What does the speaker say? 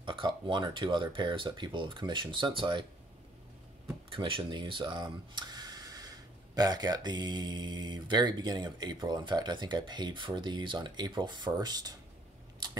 One or two other pairs that people have commissioned since I commissioned these back at the very beginning of April. In fact, I think I paid for these on April 1st.